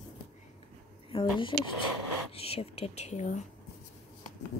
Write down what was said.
I will just shift it here.